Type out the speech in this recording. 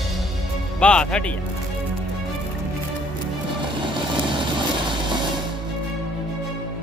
બસ હટી.